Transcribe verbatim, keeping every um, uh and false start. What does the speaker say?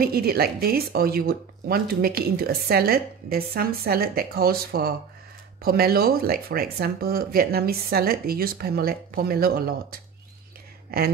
Eat it like this, or you would want to make it into a salad. There's some salad that calls for pomelo, like for example, Vietnamese salad, they use pomelo, pomelo a lot. And